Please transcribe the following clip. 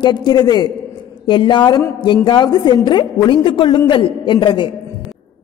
கேட்கிறது. எல்லாரும் எங்காவது சென்று ஒளிந்து கொள்ளுங்கள் என்றது.